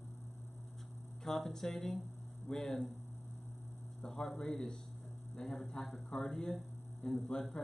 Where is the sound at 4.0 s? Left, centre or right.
Centre.